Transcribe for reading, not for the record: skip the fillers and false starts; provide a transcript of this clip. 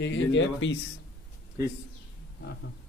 ये क्या है? पीस। पीस। हाँ।